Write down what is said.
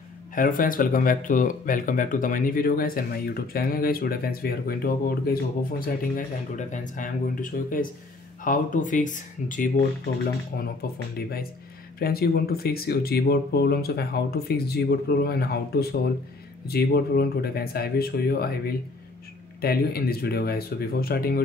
Hello friends, welcome back to the my new video guys and my YouTube channel guys. Today friends we are going to talk about guys Oppo phone setting guys, and today friends I am going to show you guys how to fix Gboard problem on Oppo phone device. Friends, you want to fix your Gboard problem, so how to fix Gboard problem and how to solve Gboard problem, today friends I will show you, I will tell you in this video guys. So before starting